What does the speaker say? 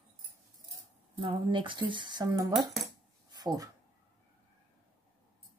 Now next is sum number 4.